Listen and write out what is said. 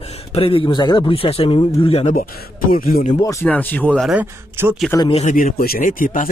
Пробег imiz akalar 180 ming yurgani bor. Portloni bor, sinani чехол lari чётко qilib mehr berib qo'yishgan. Tepasi.